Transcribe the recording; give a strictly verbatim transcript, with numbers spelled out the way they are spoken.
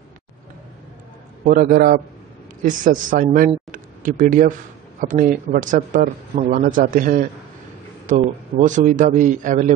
और अगर आप इस असाइनमेंट की P D F अपने व्हाट्सएप पर मंगवाना चाहते हैं तो वो सुविधा भी अवेलेबल।